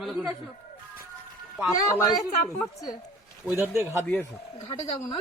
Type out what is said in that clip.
চাপ পড়ছে। ওই ধার দিয়ে ঘা দিয়েছে। ঘাটে যাবো না।